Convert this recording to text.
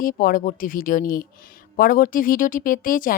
পরবর্তী ভিডিও নিয়ে। পরবর্তী ভিডিওটি পেতে।